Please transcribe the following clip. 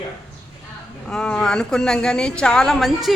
అనుకున్నాం కానీ చాలా మంచి.